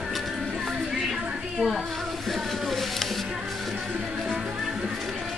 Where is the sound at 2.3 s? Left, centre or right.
Centre.